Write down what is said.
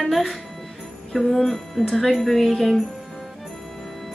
Gewoon drukbeweging.